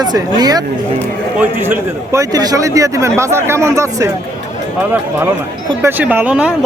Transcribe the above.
নিয়ে 35 হলে দিয়ে দিবেন। বাজার কেমন যাচ্ছে? বাজার ভালো না, খুব বেশি ভালো না।